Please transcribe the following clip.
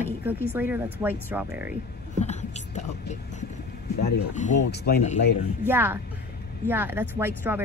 Eat cookies later? That's white strawberry. Stop it. Daddy, we'll explain it later. Yeah, that's white strawberry.